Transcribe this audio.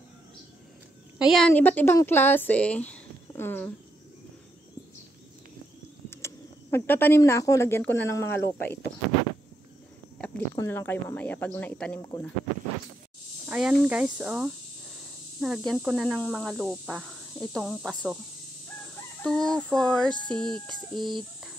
Ayan, iba't ibang klase. Magtatanim na ako. Lagyan ko na ng mga lupa ito. Update ko na lang kayo mamaya pag naitanim ko na. Ayan guys, oh. Nalagyan ko na ng mga lupa. Itong paso. 2, 4, 6, 8,